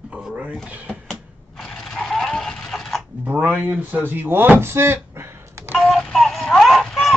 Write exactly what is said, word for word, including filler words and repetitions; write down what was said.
All right. Brian says he wants it.